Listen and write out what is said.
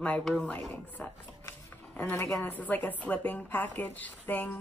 My room lighting sucks. And then again, this is like a slipping package thing.